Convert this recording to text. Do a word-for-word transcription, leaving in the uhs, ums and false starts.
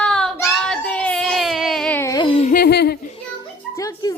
Bade. Çok güzel.